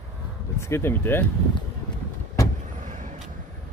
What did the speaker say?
つけてみて。